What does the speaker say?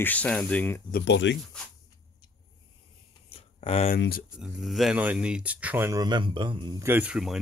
Sanding the body, and then I need to try and remember and go through my